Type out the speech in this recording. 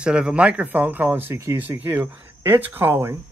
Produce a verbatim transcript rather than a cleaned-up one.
Instead of a microphone calling C Q C Q, it's calling.